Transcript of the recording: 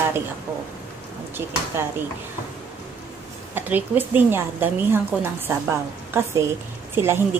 Curry ako. Mag chicken curry. At request din niya, damihan ko ng sabaw. Kasi sila hindi